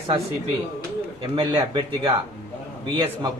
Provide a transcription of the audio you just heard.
YSRCP MLA అభ్యర్థిగా BS.